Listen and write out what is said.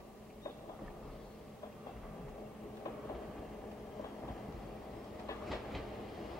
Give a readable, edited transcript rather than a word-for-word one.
(no speech)